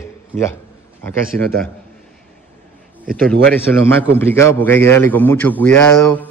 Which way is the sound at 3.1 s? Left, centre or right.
Centre.